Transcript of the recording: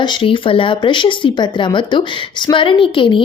ಶ್ರೀಫಲ, ಪ್ರಶಸ್ತಿ ಪತ್ರ ಮತ್ತು ಸ್ಮರಣಿಕೆ.